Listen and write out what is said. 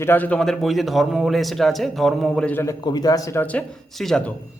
যেটা হচ্ছে তোমাদের বইতে ধর্ম বলে সেটা আছে, ধর্ম বলে যেটা কবিতা আছে সেটা হচ্ছে শ্রীজাত।